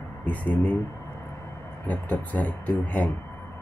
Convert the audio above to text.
Di sini laptop saya itu hang.